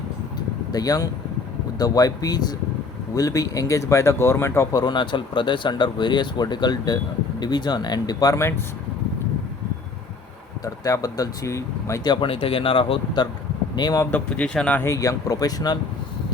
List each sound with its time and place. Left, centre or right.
0.7 s speech: left
3.2 s speech: left
4.7 s speech: left
8.4 s speech: left
10.6 s speech: left
12.0 s speech: left
13.7 s speech: left
14.1 s speech: centre
14.8 s speech: left